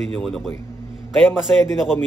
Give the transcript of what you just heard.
Din yung ano ko eh. Kaya masaya din ako.